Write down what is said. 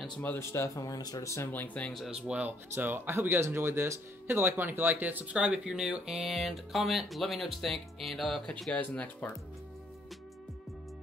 And some other stuff, and we're going to start assembling things as well. So I hope you guys enjoyed this. Hit the like button if you liked it, subscribe if you're new, and comment, let me know what you think, and I'll catch you guys in the next part.